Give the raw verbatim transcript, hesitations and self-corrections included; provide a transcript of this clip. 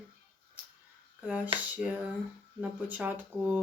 Краще на початку.